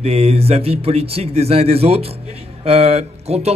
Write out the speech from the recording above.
Des avis politiques des uns et des autres. Content.